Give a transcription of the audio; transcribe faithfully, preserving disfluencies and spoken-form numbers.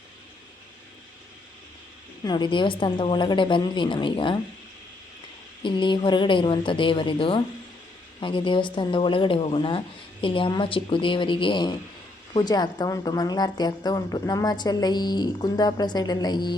ನೋಡಿ, ದೇವಸ್ಥಾನದ ಒಳಗಡೆ ಬಂದ್ವಿ ನಾವೀಗ. ಇಲ್ಲಿ ಹೊರಗಡೆ ಇರುವಂಥ ದೇವರಿದು. ಹಾಗೆ ದೇವಸ್ಥಾನದ ಒಳಗಡೆ ಹೋಗೋಣ. ಇಲ್ಲಿ ಅಮ್ಮ ಚಿಕ್ಕು ದೇವರಿಗೆ ಪೂಜೆ ಆಗ್ತಾ ಉಂಟು, ಮಂಗಳಾರತಿ ಆಗ್ತಾ ಉಂಟು. ನಮ್ಮ ಆಚೆಲ್ಲ ಈ ಕುಂದಾಪುರ ಸೈಡೆಲ್ಲ ಈ.